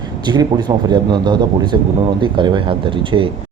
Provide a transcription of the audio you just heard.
ચીખલી પોલીસમાં ફરિયાદ નોંધાવતા પોલીસે ગુનો નોંધી કાર્યવાહી હાથ ધરી છે.